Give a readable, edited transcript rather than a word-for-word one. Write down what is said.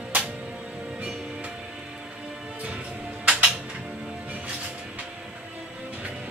(no speech)